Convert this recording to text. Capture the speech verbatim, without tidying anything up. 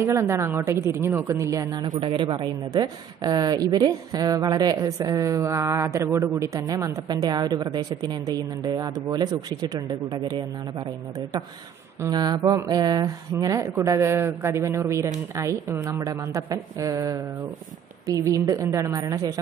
എന്താണ് അങ്ങോട്ടേക്ക് തിരിഞ്ഞു നോക്കുന്നില്ല എന്നാണ് കുടകർ പറയുന്നത്. ഇവർ വളരെ ആദരവോടുകൂടി തന്നെ മന്ദപ്പന്റെ ആ ഒരു പ്രദേശത്തിനെ എന്ത് ചെയ്യുന്നുണ്ട്, അതുപോലെ സൂക്ഷിച്ചിട്ടുണ്ട് കുടകർ എന്നാണ് പറയുന്നത് കേട്ടോ. അപ്പോൾ ഇങ്ങനെ കുടക കതിവന്നൂർ വീരൻ ആയി നമ്മുടെ മന്ദപ്പൻ വീണ്ടും എന്താണ് മരണശേഷം.